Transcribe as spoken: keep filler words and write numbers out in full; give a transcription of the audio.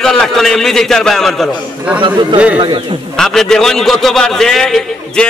লাগতো না, এমনি দেখতে পারবে আমার তরফ। আপনি দেখুন গতবার যে যে।